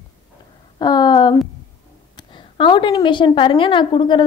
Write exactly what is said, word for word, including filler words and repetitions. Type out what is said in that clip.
Out animation பாருங்கள், நான் கொடுக்குறது.